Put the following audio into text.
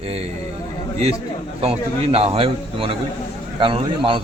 GST সমস্ত কিছু না হয় উচিত মনে করি। কারণ হলো যে মানুষ।